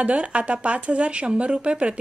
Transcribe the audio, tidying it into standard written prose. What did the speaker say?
दर आता 5100 रुपये प्रति.